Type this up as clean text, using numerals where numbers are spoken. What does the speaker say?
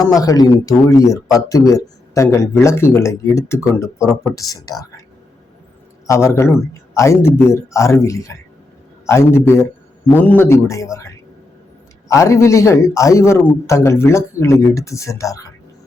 மணமகளின் தோழியர் 10 பேர் தங்கள் விளக்குகளை எடுத்துக்கொண்டு புறப்பட்டு சென்றார்கள். அவர்களுள் 5 பேர் அறிவிலிகள், 5 பேர் முன்மதி உடையவர்கள். அறிவிலிகள் ஐவரும் தங்கள் விளக்குகளை எடுத்து சென்றார்கள்.